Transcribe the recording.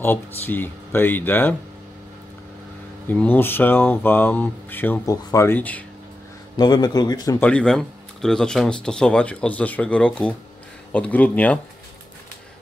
Opcji PID i muszę Wam się pochwalić nowym ekologicznym paliwem, które zacząłem stosować od zeszłego roku, od grudnia.